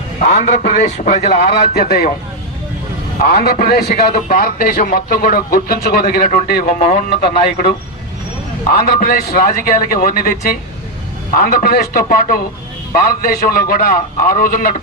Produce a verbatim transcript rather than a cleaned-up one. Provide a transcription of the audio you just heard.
ఆంధ్రప్రదేశ్ ప్రజల ఆరాధ్య దైవం, ఆంధ్రప్రదేశ్ కాదు భారతదేశం మొత్తం కూడా గుర్తుంచుకోదగినటువంటి ఒక మహోన్నత నాయకుడు. ఆంధ్రప్రదేశ్ రాజకీయాలకి వన్నె తెచ్చి ఆంధ్రప్రదేశ్తో పాటు భారతదేశంలో కూడా ఆ రోజున్న.